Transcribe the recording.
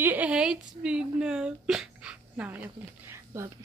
He hates me now. No, but.